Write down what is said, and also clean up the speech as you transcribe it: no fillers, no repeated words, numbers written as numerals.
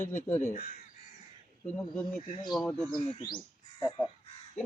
ভিতরে কোনো দুর্নীতি নেই, ওর মধ্যে দুর্নীতি নেই।